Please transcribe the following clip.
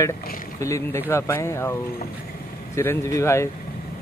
Film ଦେଖିବା ପାଇଁ। ଆଉ ଚିରଞ୍ଜୀବୀ ଭାଇ।